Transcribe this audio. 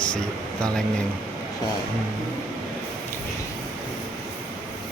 สีตาแรงเงง ใช่ อืม